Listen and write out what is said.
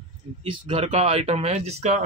इस घर का आइटम है जिसका।